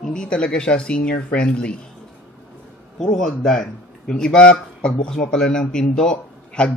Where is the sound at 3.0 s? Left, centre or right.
Centre.